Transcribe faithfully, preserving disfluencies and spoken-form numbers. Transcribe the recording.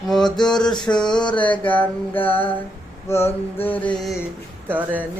মধুর সুরে গান গা বন্ধুরে তরে।